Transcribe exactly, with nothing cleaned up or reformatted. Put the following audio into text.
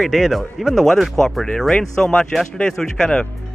Great day though. Even the weather's cooperated. It rained so much yesterday, so we just kind of